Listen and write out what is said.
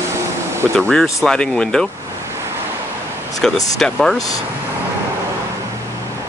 With the rear sliding window. It's got the step bars.